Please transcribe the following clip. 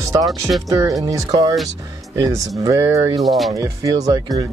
Stock shifter in these cars is very long. It feels like you're